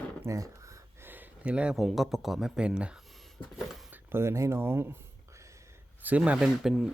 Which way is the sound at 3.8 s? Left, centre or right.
Right.